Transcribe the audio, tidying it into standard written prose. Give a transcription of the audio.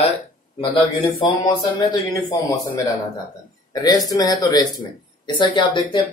मतलब uniform motion में तो यूनिफॉर्म मोशन में रहना चाहता है, रेस्ट में है तो रेस्ट में। जैसा कि आप देखते हैं।